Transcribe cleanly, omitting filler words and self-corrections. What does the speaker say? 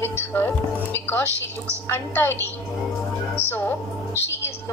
With her because she looks untidy. So she is.